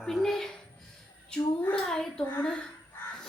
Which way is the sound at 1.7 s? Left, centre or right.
Centre.